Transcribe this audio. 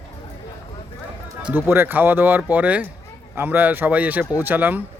দুপুরে খাওয়া দাওয়ার পরে আমরা সবাই এসে পৌঁছালাম।